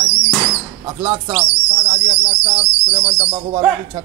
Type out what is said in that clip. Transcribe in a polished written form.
हाजी अखलाक साहब, उस्ताद हाजी अखलाक साहब सुलेमान तंबाकू वालों की छत।